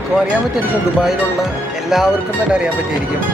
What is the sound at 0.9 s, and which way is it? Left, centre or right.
Speech, centre.